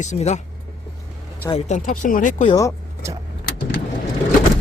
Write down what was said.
있습니다. 자, 일단 탑승을 했고요. 자.